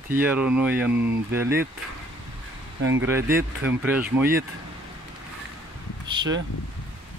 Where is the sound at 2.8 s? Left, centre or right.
Right.